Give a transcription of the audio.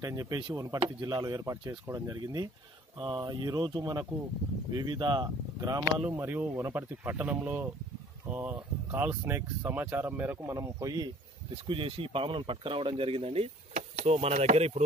అని చెప్పేసి వనపర్తి జిల్లాలో ఏర్పాటు చేసుకోవడం జరిగింది. ఈరోజు మనకు వివిధ గ్రామాలు మరియు వనపర్తి పట్టణంలో కాల్ స్నేక్ సమాచారం మేరకు మనం పోయి రిస్క్ చేసి ఈ పాములను పట్టుకురావడం జరిగిందండి. సో మన దగ్గర ఇప్పుడు.